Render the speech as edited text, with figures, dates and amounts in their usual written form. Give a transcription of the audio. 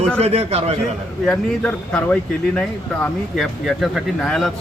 दोषी कारवाई करायला. यांनी जर कारवाई केली नाही तर आम्ही याच्यासाठी न्यायालयात.